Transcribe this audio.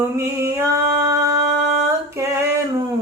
মিয়া কেন?